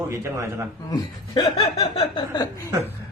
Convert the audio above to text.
อีกจังหน่อยจังกัน